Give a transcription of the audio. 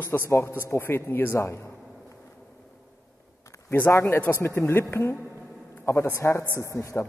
Das Wort des Propheten Jesaja. Wir sagen etwas mit den Lippen, aber das Herz ist nicht dabei.